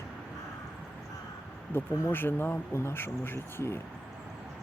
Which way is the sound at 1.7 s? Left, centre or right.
Left.